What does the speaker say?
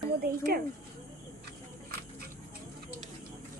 মধ্যে এইটা।